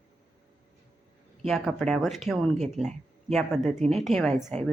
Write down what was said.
या कपड्यावर ठेवून घेतला आहे. या पद्धतीने ठेवायचं आहे.